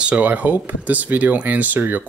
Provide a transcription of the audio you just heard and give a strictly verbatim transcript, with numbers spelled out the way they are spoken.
So I hope this video answered your